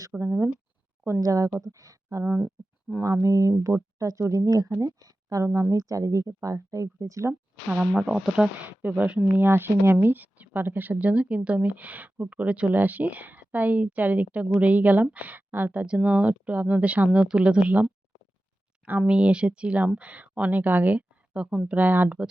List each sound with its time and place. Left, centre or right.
0.2 s speech: right
7.7 s speech: centre
8.8 s speech: right
18.9 s speech: centre